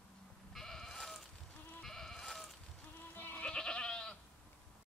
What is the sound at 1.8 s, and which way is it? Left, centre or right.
Goat, centre.